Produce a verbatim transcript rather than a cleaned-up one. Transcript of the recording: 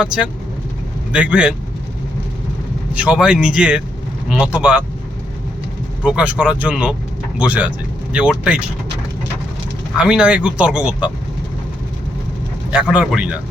পাচ্ছেন, দেখবেন সবাই নিজের মতবাদ প্রকাশ করার জন্য বসে আছে যে ওরটাই ঠিক। আমি না আগে খুব তর্ক করতাম, এখন আর করি না।